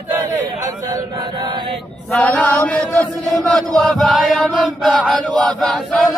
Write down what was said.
عز المناهج. سلام تسليمة وفا يا منبع الوفا.